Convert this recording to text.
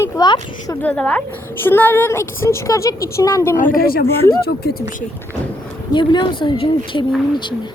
Var. Şurada da var. Şunların ikisini çıkaracak, içinden demir Arkadaşlar, bu arada çok kötü bir şey. Niye biliyor musunuz? Çünkü kemiğimin içinde.